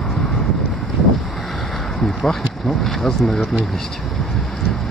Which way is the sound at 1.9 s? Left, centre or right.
Centre.